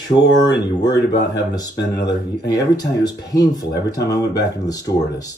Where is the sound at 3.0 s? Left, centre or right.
Left.